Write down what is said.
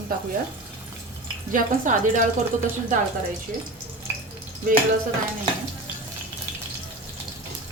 टाकूया. जी आपण साधी डाळ करतो तशीच डाळ करायची, वेगळं असं काय नाही आहे.